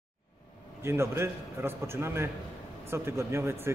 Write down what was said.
Dzień dobry, rozpoczynamy cotygodniowy cykl.